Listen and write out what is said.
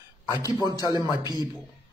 I keep on telling my people.